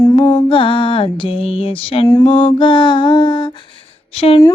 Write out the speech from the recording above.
Shanmuga Jaya Shanmuga.